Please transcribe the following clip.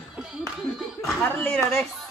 Harley Rores.